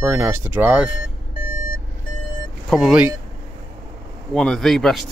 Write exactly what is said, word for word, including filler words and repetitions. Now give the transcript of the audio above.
Very nice to drive. Probably one of the best.